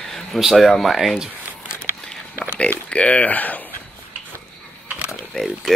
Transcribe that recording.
I'm gonna show y'all my angel. My baby girl. My baby girl.